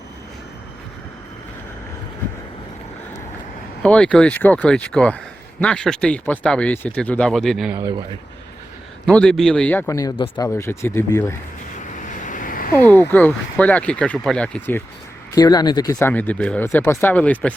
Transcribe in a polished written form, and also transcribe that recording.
Ой, Кличко, Кличко, нащо ж ти їх поставив, якщо ти туди води не наливаєш? Ну, дебіли, як вони достали вже ці дебіли? Ну, поляки, кажу, поляки, ці київляни такі самі дебіли. Оце поставили і спасибо.